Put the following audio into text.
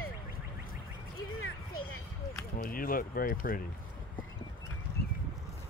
You do not say that to a Well, you look very pretty.